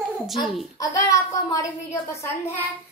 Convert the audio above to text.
जी। अगर आपको हमारी वीडियो पसंद है।